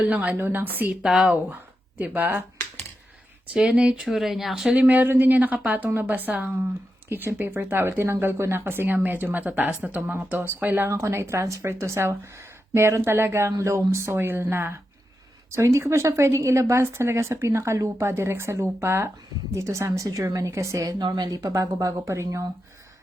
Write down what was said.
Ng ano, ng sitaw, 'di ba? So, yan na itsura niya. Actually, meron din niya nakapatong na basang kitchen paper towel. Tinanggal ko na kasi nga medyo matataas na itong mga to. So, kailangan ko na i-transfer to sa meron talagang loam soil na. So, hindi ko pa siya pwedeng ilabas talaga sa pinakalupa, direct sa lupa. Dito sa amin sa Germany kasi normally pabago-bago pa rin yung